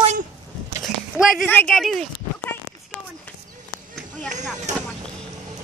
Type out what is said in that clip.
What is that guy doing? Okay, it's going. Oh yeah, I forgot. Wrong one.